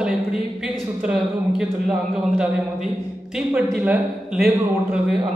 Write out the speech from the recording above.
எப்படி பீடி சுற்றுறது முக்கிய தொழில், அங்கே வந்துட்டு அதே மாதிரி தீப்பெட்டியில் லேபிள் ஓட்டுறது.